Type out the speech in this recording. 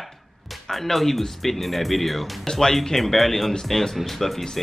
I know he was spitting in that video. That's why you can barely understand some stuff he said.